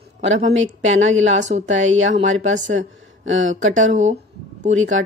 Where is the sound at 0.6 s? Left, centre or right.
Right.